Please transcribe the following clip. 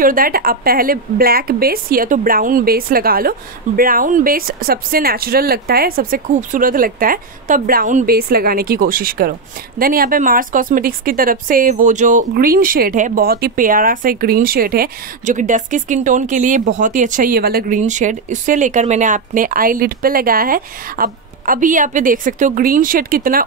That आप पहले black base या तो ब्राउन बेस लगा लो। ब्राउन बेस सबसे नेचुरल लगता है, सबसे खूबसूरत लगता है, तो आप ब्राउन बेस लगाने की कोशिश करो। Then यहाँ पे मार्स कॉस्मेटिक्स की तरफ से वो जो ग्रीन शेड है, बहुत ही प्यारा सा ग्रीन शेड है जो कि dusky skin tone के लिए बहुत ही अच्छा ये वाला ग्रीन शेड, इससे लेकर मैंने अपने आई लिड पे लगाया है। अब अभी यहाँ पे देख सकते हो ग्रीन शेड कितना